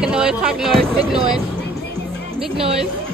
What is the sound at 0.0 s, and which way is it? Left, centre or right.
Speech, centre.